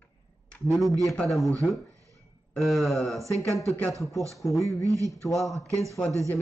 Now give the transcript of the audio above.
Ne l'oubliez pas dans vos jeux. 54 courses courues, 8 victoires, 15 fois deuxième.